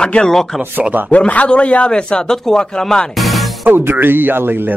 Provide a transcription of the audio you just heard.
Xaggee loo kala socdaa? War maxaad ula yaabaysaa? Dadku waa kala maane. Ow duceeyiya allay.